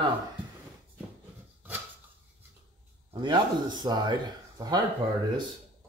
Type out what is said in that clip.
Now, on the opposite side, the hard part is